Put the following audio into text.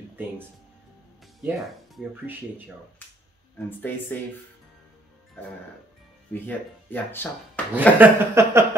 Things. Yeah, we appreciate y'all. And stay safe. We here, yeah, sharp.